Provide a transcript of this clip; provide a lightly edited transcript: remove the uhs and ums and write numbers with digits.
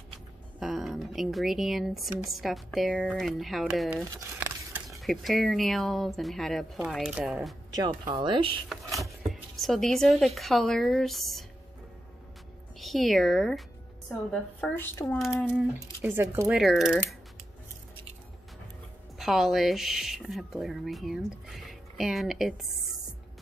ingredients and stuff there, and how to prepare your nails and how to apply the gel polish. So these are the colors here. So the first one is a glitter polish. I have glitter on my hand, and it's